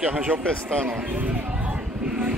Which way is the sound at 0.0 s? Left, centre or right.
Right.